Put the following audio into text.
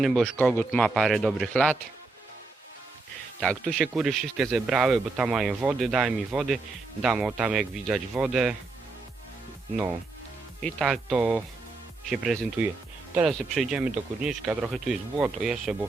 Bo już kogut ma parę dobrych lat. Tak, tu się kury wszystkie zebrały, bo tam mają wody, dałem mi wody. Dam o tam, jak widać, wodę. No. I tak to się prezentuje. Teraz przejdziemy do kurniczka, trochę tu jest błoto jeszcze, bo